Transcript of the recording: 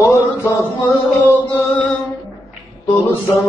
Ortak mı oldun? Dolu sana.